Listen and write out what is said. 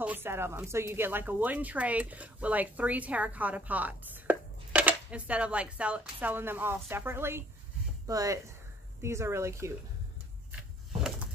Whole set of them. So you get like a wooden tray with like 3 terracotta pots instead of like selling them all separately. But these are really cute.